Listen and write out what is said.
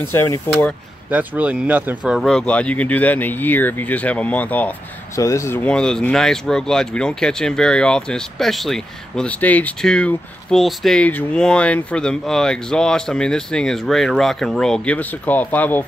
74. That's really nothing for a Roadglide. You can do that in a year if you just have a month off. So this is one of those nice Road Glides we don't catch in very often, especially with a stage 2, full stage 1 for the exhaust. I mean, this thing is ready to rock and roll. Give us a call, 504.